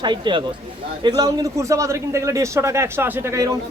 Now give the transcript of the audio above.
60 টাকা গজ। এগুলো এখন কিন্তু খুচরা বাজারে কিনতে গেলে 150 টাকা, 180 টাকা এরকম।